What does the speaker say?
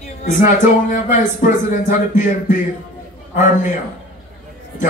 It's not only a vice president of the PNP or mayor. It